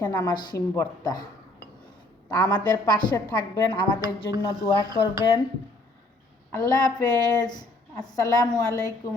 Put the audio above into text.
আমার শিম ভর্তা। আমাদের পাশে থাকবেন, আমাদের জন্য দোয়া করবেন। আল্লাহ হাফেজ। আসসালামু আলাইকুম।